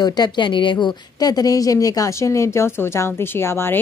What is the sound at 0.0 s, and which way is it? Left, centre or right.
A woman's voice, left.